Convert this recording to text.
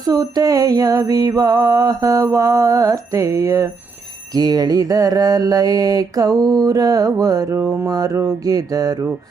ಸುತೆಯ ವಿವಾಹ ವಾರ್ತೆಯ ಕೇಳಿದರಲೈ ಕೌರವರು ಮರುಗಿದರು.